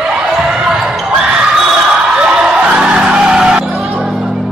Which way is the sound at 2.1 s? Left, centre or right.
Centre.